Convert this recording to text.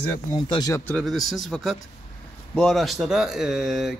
Montaj yaptırabilirsiniz. Fakat bu araçlara